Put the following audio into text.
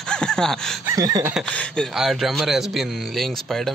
Our drummer has been laying Spider.